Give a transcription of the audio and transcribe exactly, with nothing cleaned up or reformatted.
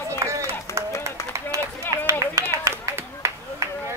Good job, good job.